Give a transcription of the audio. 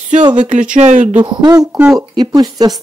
Все, выключаю духовку и пусть